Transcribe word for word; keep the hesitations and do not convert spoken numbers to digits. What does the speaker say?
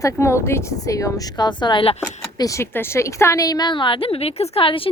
Takım olduğu için seviyormuş Galatasaray'la Beşiktaş'ı. İki tane Eymen var, değil mi? Bir kız kardeşin.